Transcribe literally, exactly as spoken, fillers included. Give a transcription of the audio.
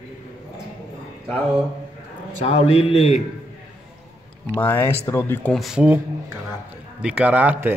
Ciao. Ciao Lilli, maestro di Kung Fu, Karate. Di karate.